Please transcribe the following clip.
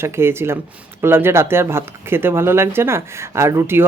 খেয়েছিলাম। বললাম যে রাতে আর ভাত খেতে ভালো লাগছে না, আর রুটিও।